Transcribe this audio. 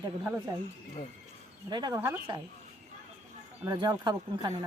এটাকে ভালো চাই, আমরা এটাকে ভালো চাই। আমরা জল খাবো কোনখানে না।